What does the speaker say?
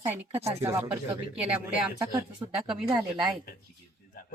रासायनिक खतांचा वापर कमी केल्यामुळे आमचा खर्च सुद्धा कमी झालेला आहे.